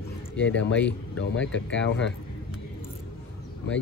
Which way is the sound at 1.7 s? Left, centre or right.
Left.